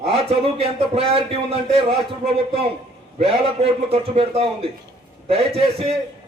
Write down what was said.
ఆ చదువుకి ఎంత ప్రయారిటీ ఉందంటే రాష్ట్ర ప్రభుత్వం వేల కోట్లు ఖర్చు పెడతా ఉంది. దయచేసి.